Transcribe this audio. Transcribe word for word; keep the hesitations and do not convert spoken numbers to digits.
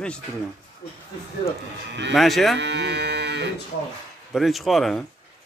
Necha turgan? Mana shu? Birinchi qorin. Birinchi qorin.